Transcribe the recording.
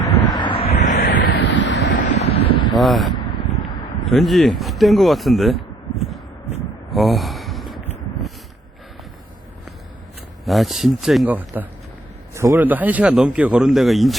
아, 왠지 헛된 것 같은데. 나 진짜인 것 같다. 저번에도 1시간 넘게 걸은 데가 인천.